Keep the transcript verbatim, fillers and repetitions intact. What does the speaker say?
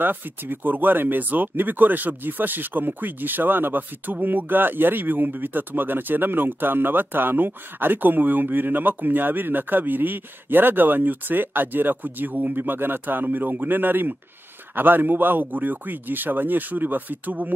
Afite ibikorwa remezo n'ibikoresho byifashishwa mu kwigisha abana bafite ubumuga yari ibihumbi bitatu magana cyenda mirongo itanu na batanu, ariko mu bihumbi bibiri na makumyabiri na kabiri yaragabanyutse agera ku gihumbi magana atanu mirongo ine na rimwe. Abarimu bahuguriwe kwigisha abanyeshuri bafite ubumuga.